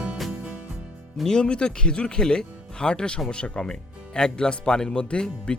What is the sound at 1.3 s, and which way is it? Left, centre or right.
Speech, left.